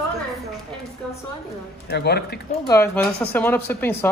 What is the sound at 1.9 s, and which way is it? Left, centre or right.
Speech, left.